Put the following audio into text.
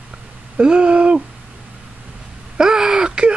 Hello? Ah,